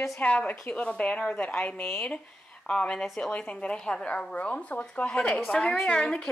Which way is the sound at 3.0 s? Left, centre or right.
Centre.